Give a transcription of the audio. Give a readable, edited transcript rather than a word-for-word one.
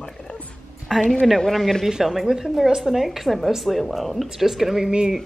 My goodness. I don't even know what I'm going to be filming with him the rest of the night because I'm mostly alone. It's just going to be me.